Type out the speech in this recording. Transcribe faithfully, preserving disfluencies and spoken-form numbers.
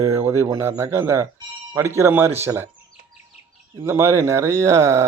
உதவி பண்ணாருனாக்கா அந்த படிக்கிற மாதிரி சிலை. இந்த மாதிரி நிறையா.